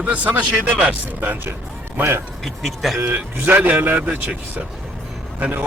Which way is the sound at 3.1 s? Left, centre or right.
Right.